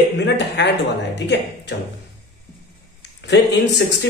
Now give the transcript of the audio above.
Minute hat वाला है, ठीक है। चलो फिर इन 60